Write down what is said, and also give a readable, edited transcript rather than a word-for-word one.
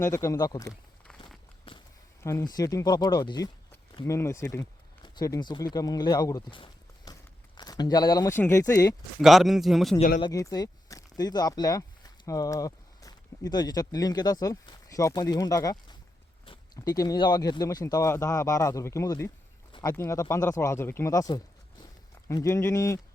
नाही तर कमी दाखवतो. आणि सेटिंग प्रॉपर होती तिची. मेन म्हणजे सेटिंग सेटिंग चुकली का मग लय अवघड होती. आणि ज्याला ज्याला मशीन घ्यायचं आहे, गार्मिनचं हे मशीन ज्याला घ्यायचं आहे, तर इथं आपल्या इथं ज्याच्यात लिंक येत असेल, शॉपमध्ये घेऊन टाका. ठीक आहे. मी जेव्हा घेतले मशीन तेव्हा 10-12 हजार रुपये किंमत होती. I think आता 15-16 हजार रुपये किंमत असेल. आणि ज्यांनी ज्यांनी.